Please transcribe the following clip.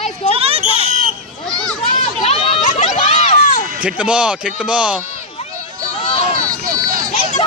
Kick the ball, kick the ball.